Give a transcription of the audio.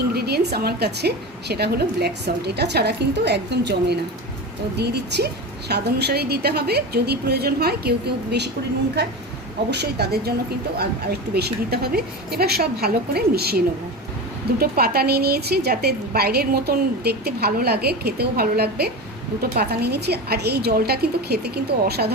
Ingredients আমার কাছে, সেটা হলো ব্ল্যাক সল্ট। এটা ছাড়া কিন্তু একদম জমে না। তো দিয়ে দিচ্ছি, স্বাদ অনুসারেই দিতে হবে। যদি প্রয়োজন হয়, কেউ কেউ বেশি করে নুন খায়, অবশ্যই তাদের জন্য কিন্তু আর একটু বেশি দিতে হবে। এবার সব ভালো করে মিশিয়ে নেব। দুটো পাতা নিয়ে নিয়েছি যাতে বাইরের মতন দেখতে ভালো লাগে, খেতেও ভালো লাগবে। দুটো পাতা নিয়ে নিয়েছি। আর এই জলটা কিন্তু খেতে কিন্তু অসাধারণ।